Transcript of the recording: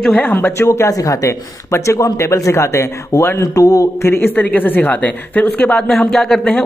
जो है हम बच्चे को क्या सिखाते हैं, बच्चे को हम टेबल सिखाते हैं, 1 2 3 इस तरीके से सिखाते हैं। फिर उसके बाद में हम क्या करते हैं,